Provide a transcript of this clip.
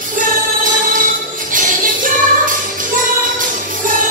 Grow, and you grow, grow, grow.